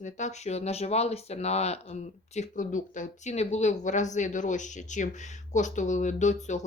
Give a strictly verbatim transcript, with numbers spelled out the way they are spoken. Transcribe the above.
Не так, що наживалися на ем, цих продуктах. Ціни були в рази дорожчі, чим коштували до цього.